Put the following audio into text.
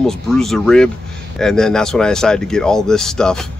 Almost bruised a rib, and then that's when I decided to get all this stuff.